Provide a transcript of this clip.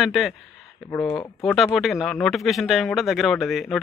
అంటే ఇప్పుడు పోటాపోటీగా నోటిఫికేషన్ టైం కూడా దగ్గర పడ్డది.